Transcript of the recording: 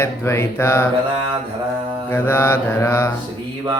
Advaita Gadadhara Gadadhara. శ్రీవా.